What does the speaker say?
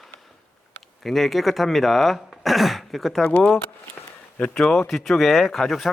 굉장히 깨끗합니다. 깨끗하고 이쪽 뒤쪽에 가죽.